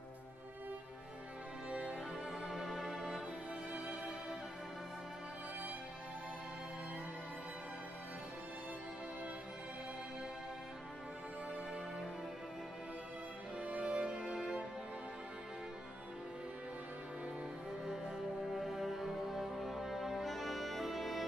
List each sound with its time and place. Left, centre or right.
1.7 s music: right
2.5 s music: centre
13.6 s music: right
14.1 s music: centre
17.8 s music: centre